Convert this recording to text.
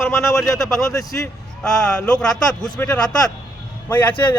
प्रमाणावर जे आता बांगलादेशी लोक राहतात, घुसपेटे राहतात, मग याचे.